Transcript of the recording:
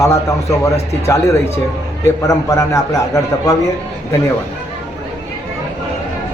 350 વર્ષથી ચાલી રહી છે, એ પરંપરાને આપણે આગળ ધપાવીએ. ધન્યવાદ.